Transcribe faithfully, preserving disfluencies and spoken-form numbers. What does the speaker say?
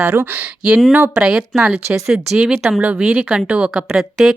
ఎన్నో ప్రయత్నాలు చేసి జీవితంలో వీరికంటూ ఒక ప్రత్యేక.